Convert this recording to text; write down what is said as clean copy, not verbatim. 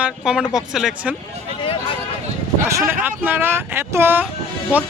Comment বক্সে লিখছেন। আসলে আপনারা এত বলতে।